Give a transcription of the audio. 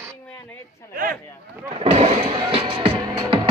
में नहीं अच्छा लगा यार।